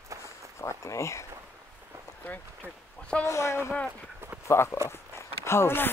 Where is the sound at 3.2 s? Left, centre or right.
Left.